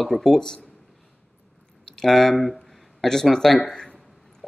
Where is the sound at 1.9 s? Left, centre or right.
Centre.